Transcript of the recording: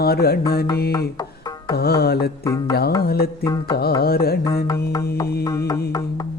காரணனே, காலத்தின் ஞாலத்தின் காரணனே.